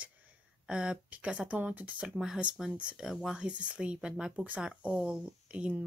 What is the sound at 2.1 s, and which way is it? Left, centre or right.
Speech, centre.